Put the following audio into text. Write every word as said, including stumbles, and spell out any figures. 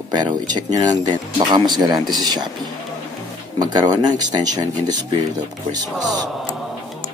Pero i-check nyo na lang din. Baka mas galante sa Shopee. Magkaroon ng extension in the spirit of Christmas.